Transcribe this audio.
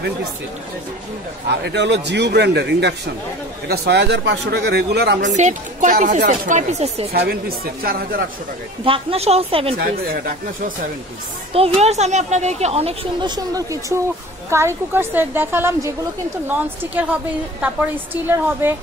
7 piece set. আর এটা হলো জিও ব্র্যান্ডের ইন্ডাকশন, এটা 6500 টাকা রেগুলার, আমরা সেট কয় পিসের সেট? কয় পিসের set? 7 piece set 4800 টাকা, ঢাকনা সহ 7 পিস। ঢাকনা সহ 7 পিস। তো ভিউয়ার্স, আমি আপনাদেরকে অনেক সুন্দর সুন্দর কিছু curry cooker set দেখালাম, যেগুলো কিন্তু নন স্টিকের হবে, তারপরে স্টিলের হবে।